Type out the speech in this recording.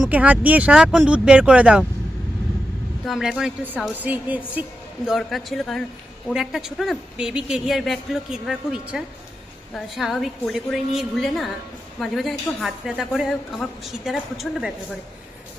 মুখে হাত দিয়ে সারাক্ষণ দুধ বের করে দাও। তো আমরা এখন একটু সাউথ এসেছি, দরকার ছিল, কারণ ওর একটা ছোটো না বেবি কেরিয়ার ব্যাগগুলো কিনবার খুব ইচ্ছা। স্বাভাবিক কোলে করে নিয়ে ঘুরলে না মাঝে মাঝে একটু হাত ব্যথা করে, আর আমার শীতরা প্রচণ্ড ব্যথা করে।